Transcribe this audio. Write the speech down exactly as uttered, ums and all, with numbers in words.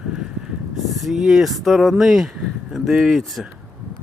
З цієї сторони, дивіться.